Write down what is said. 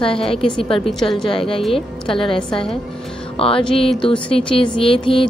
है, किसी पर भी चल जाएगा, ये कलर ऐसा है। और जी दूसरी चीज़ ये थी।